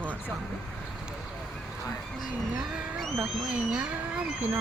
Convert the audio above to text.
ดอกไม้งาม ดอกไม้งามพี่น้อง